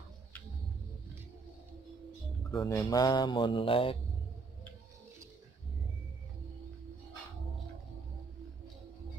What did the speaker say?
Aglonema Moonlight.